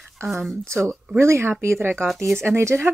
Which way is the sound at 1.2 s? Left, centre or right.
Right.